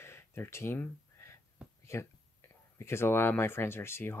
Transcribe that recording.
their team, because a lot of my friends are Seahawks.